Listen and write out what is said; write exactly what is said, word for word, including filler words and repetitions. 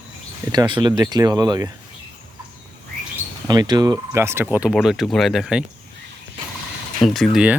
এটা আসলে দেখলেই ভালো লাগে। আমি একটু গাছটা কত বড় একটু ঘোরায় দেখাই দিক দিয়ে।